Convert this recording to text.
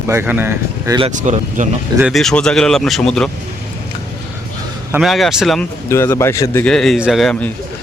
বা এখানে রিল্যাক্স করার জন্য। যে এদিকে সোজা গেলে হলো আপনার সমুদ্র। আমি আগে আসছিলাম 2022-এর দিকে, এই জায়গায় আমি।